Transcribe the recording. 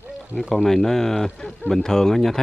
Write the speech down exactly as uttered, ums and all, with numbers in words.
Cái con này nó bình thường á nha.